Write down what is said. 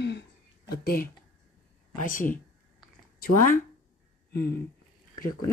어때? 맛이 좋아? 그랬구나.